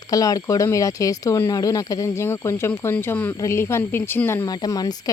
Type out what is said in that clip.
ఆడుకోవడం ఇలా చేస్తూ ఉన్నాడు. నాకైతే నిజంగా కొంచెం కొంచెం రిలీఫ్ అనిపించింది అనమాట మనసుకి.